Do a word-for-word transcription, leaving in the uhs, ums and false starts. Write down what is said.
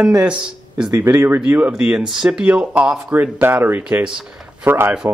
And this is the video review of the Incipio Off-Grid Battery Case for iPhone.